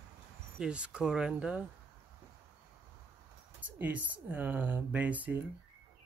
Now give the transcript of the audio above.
Is coriander. Is basil.